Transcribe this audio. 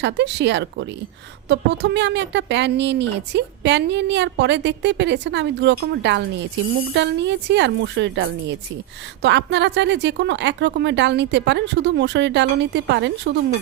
সাথে শেয়ার করি। তো প্রথমে আমি একটা প্যান নিয়ে নিয়েছি। প্যান নিয়ে নেওয়ার পরে দেখতেই পেরেছেন আমি দু রকমের ডাল নিয়েছি, মুগ ডাল নিয়েছি আর মুসুরির ডাল নিয়েছি। তো আপনারা চাইলে যে কোনো এক রকমের ডাল নিতে পারেন, শুধু মুসুরির ডালও নিতে পারেন, শুধু মুগ।